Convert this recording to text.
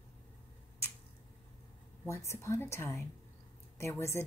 Once upon a time, there was a